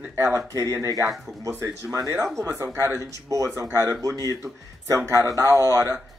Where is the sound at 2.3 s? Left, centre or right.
Right.